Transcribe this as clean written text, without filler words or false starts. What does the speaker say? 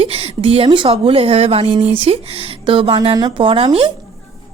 দিয়ে আমি সবগুলো এভাবে বানিয়ে নিয়েছি। তো বানানোর পর আমি